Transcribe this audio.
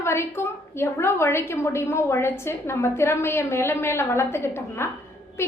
வரைக்கும் எவ்வளோ உழைக்க முடியுமோ உழைச்சி நம்ம திறமையை மேலே மேலே வளர்த்துக்கிட்டோம்னா.